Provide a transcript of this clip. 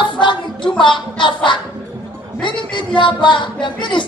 Afra ne ntoma ɛfa. Me ne me nua ba the minister.